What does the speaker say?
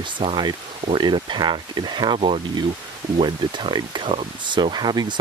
Side or in a pack and have on you when the time comes. So having